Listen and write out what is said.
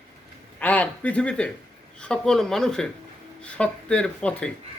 আর পৃথিবীতে সকল মানুষের সত্যের পথে।